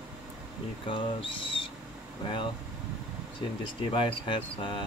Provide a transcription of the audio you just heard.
because, well, since this device has